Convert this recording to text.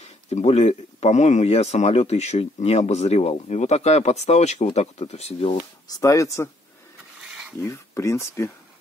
Тем более, по-моему, я самолеты еще не обозревал. И вот такая подставочка, вот так вот это все дело ставится. И, в принципе,